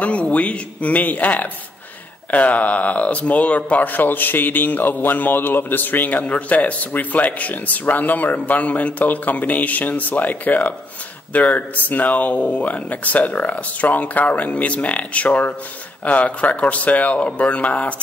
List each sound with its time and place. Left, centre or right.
0.0 s speech: left
6.2 s speech: left